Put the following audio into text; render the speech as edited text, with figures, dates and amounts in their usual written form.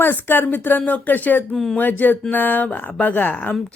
नमस्कार मित्रांनो, कसे आहेत? मजेत ना? बघा आमच्या.